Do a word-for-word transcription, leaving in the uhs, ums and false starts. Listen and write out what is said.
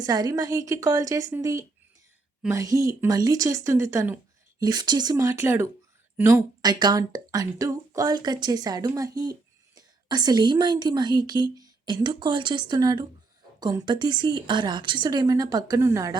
సారి మహీకి call చేసింది. మహి మళ్ళీ చేస్తుంది తను. లిఫ్ట్ చేసి మాట్లాడు. No, I can't అంటూ కాల్ కట్ చేశాడు మహి. అసలేమైంది మహీకి? ఎందుకు కాల్ చేస్తున్నాడు? కొంపతీసి ఆ రాక్షసుడేమైనా పక్కనున్నాడా?